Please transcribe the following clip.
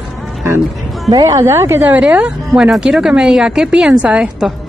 Antes. ¿Ve allá aquella vereda? Bueno, quiero que me diga, ¿qué piensa de esto?